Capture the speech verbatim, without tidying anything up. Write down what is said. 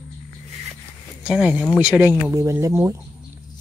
Trái này thì không bị sâu đen nhưng mà bị bệnh lép muối.